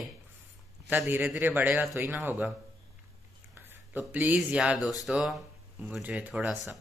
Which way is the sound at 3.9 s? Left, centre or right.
Right.